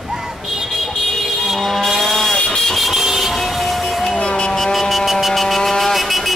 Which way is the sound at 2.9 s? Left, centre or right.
Centre.